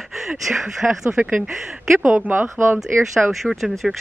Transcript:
Ze gevraagd of ik een kippenhok mag. Want eerst zou Sjoerd hem natuurlijk